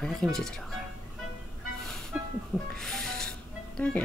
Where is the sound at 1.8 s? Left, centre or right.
Centre.